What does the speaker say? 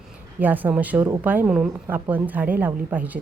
या समस्येवर उपाय म्हणून आपण झाडे लावली पाहिजेत.